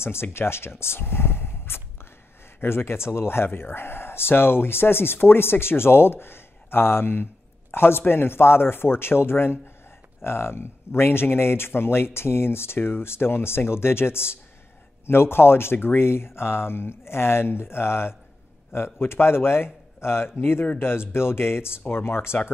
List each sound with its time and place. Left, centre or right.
0.0 s speech: left